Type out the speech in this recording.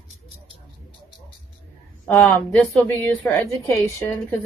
This will be used for education because